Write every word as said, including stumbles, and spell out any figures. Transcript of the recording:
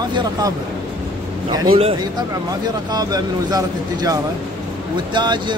ما في رقابه. معقولة؟ يعني اي طبعا ما في رقابه من وزارة التجارة، والتاجر.